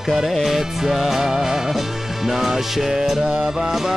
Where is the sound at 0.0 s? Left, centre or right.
Centre.